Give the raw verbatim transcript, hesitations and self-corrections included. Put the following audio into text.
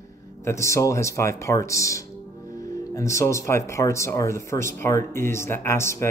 That the soul has five parts. And the soul's five parts are, the first part is the aspect.